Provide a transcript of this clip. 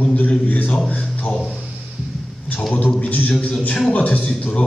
분들을 위해서 더 적어도 미주 지역에서 최고가 될 수 있도록.